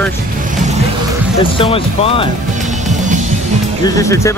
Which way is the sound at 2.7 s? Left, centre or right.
Right.